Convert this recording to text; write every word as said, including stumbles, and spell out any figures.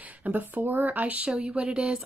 And before I show you what it is,